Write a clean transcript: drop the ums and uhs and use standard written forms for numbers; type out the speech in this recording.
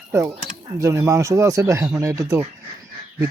যেমনি মাংস তো আছে এটা, মানে এটা তো।